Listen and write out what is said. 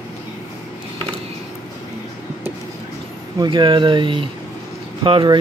We got a Padre.